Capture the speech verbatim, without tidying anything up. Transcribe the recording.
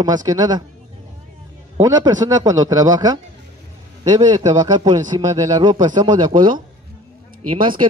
Más que nada. Una persona cuando trabaja debe de trabajar por encima de la ropa, ¿estamos de acuerdo? Y más que